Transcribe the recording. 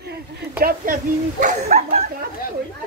Sabe que é vinho macaco.